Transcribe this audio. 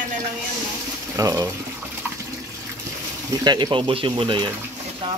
Na lang yan, no? Oo. Di kahit ipaubos nyo muna yan. Ito.